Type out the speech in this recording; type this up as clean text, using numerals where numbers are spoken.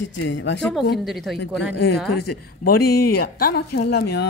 맛있지. 맛있고. 효모균들이 더 있곤 하니까. 예, 그렇지. 머리 까맣게 하려면.